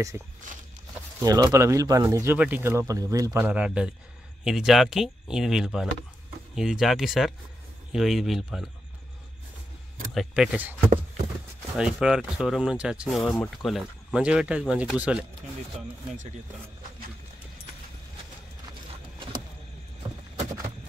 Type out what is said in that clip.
ఇంకా లోపల వీల్ పాన ఉంది చూపెట్టి, ఇంకా లోపల వీల్ పాన రాడ్ అది. ఇది జాకీ, ఇది వీల్ పాన. ఇది జాకీ సార్, ఇగో ఇది వీల్ పాన. రైట్ పెట్టేసి. అది ఇప్పటివరకు షోరూమ్ నుంచి వచ్చింది, ఎవరు ముట్టుకోలేదు. మంచిగా పెట్టేది, మంచిగా కూర్చోలే. నేను సెట్ చేస్తాను.